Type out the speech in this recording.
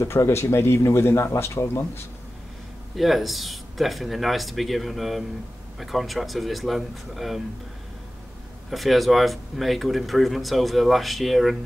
The progress you've made even within that last 12 months? Yeah, it's definitely nice to be given a contract of this length. I feel as though I've made good improvements over the last year, and